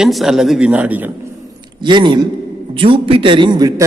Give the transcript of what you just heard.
அல்லது வினாடிகள். எனில் ஜூபிட்டரின் விட்ட